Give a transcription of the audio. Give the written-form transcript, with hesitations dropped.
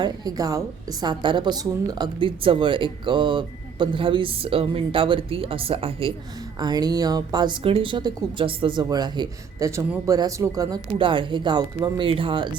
हे गाव सातारापासून अगदीच जवळ एक 15-20 मिनटावरती असं आहे आणि पाचगणीच्या ते खूप जास्त जवळ आहे. त्याच्यामुळं बऱ्याच लोकांना कुडाळ हे गाव किंवा मेढा.